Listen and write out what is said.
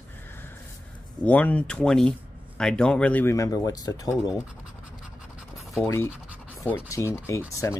120. I don't really remember what's the total. 40, 14, 8, 7.